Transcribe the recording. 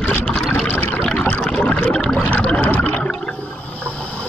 (no speech)